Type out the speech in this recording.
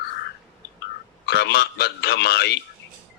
ക്രമബദ്ധമായി.